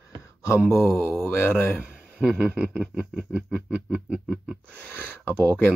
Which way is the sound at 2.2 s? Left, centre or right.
Centre.